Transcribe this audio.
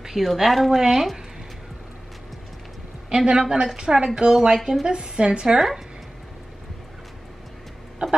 Peel that away. And then I'm gonna try to go like in the center.